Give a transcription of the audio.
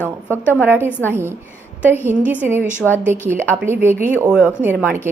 फक्त मराठीच नाही तर हिंदी सिनेविश्वात देखील आपली वेगळी ओळख निर्माण केली.